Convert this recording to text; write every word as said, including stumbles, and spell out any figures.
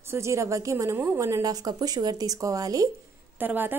సూజీ రవ్వకి మనము one and half cup sugar తీసుకోవాలి. తర్వాత.